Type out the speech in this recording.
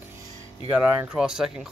You got Iron Cross Second.